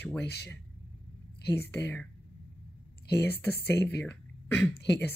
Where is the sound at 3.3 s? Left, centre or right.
Centre.